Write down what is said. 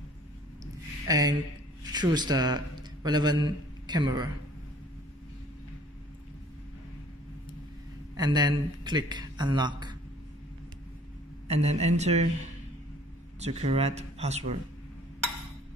And choose the relevant camera. And then click unlock. And then enter the correct password.